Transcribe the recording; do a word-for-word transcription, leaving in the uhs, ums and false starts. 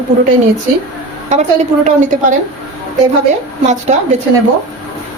পুরোটাই নিয়েছি, আবার চাইলে পুরোটাও নিতে পারেন। এভাবে মাছটা বেছে নেব।